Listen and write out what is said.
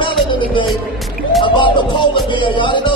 Melanin today about the polar bear. Y'all didn't know.